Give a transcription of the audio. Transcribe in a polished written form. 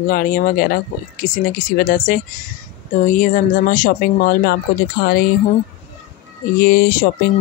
गाड़ियाँ वगैरह किसी न किसी वजह से। तो ये ज़मज़मा शॉपिंग मॉल मैं आपको दिखा रही हूँ। ये शॉपिंग।